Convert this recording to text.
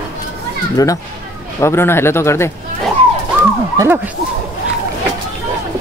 Bruno, ओ Bruno hello तो कर दे। Hello.